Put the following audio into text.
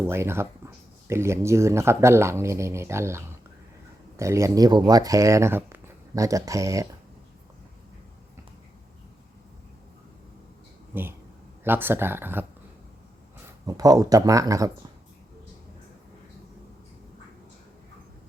วยนะครับ เป็นเหรียญยืนนะครับ ด้านหลังนี่ด้านหลัง แต่เหรียญนี้ผมว่าแท้นะครับ น่าจะแท้ นี่ ลักษณะนะครับ หลวงพ่ออุตตมะนะครับ